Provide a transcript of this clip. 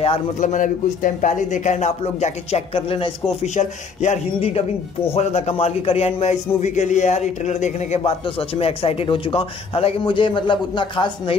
यार, मतलब मैंने अभी कुछ टाइम पहले ही देखा है ना, आप लोग जाके चेक कर लेना इसको ऑफिशियल। यार हिंदी डबिंग बहुत ज़्यादा कमाल की करी है। एंड मैं इस मूवी के लिए यार ये ट्रेलर देखने के बाद तो सच में एक्साइटेड हो चुका हूँ। हालांकि मुझे मतलब उतना खास नहीं।